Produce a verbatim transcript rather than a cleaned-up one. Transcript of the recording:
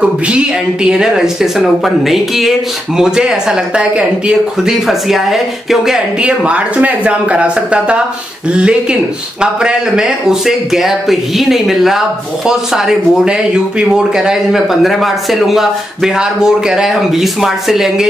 भी N T A ने registration open नहीं किए। मुझे ऐसा लगता है कि N T A खुद ही फंस गया है, क्योंकि N T A मार्च में एग्जाम करा सकता था लेकिन अप्रैल में उसे गैप ही नहीं मिल रहा। बहुत सारे बोर्ड हैं, U P board कह रहा है मैं पंद्रह मार्च से लूंगा, बिहार बोर्ड कह रहा है हम बीस मार्च से लेंगे।